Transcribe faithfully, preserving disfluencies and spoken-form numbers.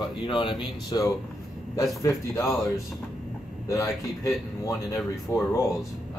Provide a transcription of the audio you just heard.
You know what I mean? So that's fifty dollars that I keep hitting one in every four rolls.